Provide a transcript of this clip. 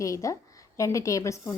ചെയ്ത് 2 table spoon.